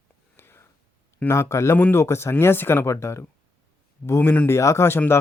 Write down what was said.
నా కళ్ళ ముందు ఒక సన్యాసి కనపడ్డారు. భూమి నుండి ఆకాశం దాకా.